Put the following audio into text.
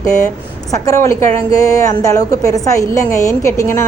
சக்கரவள்ளி கிழங்கு அந்த அளவுக்கு பெருசாக இல்லைங்க. ஏன்னு கேட்டிங்கன்னா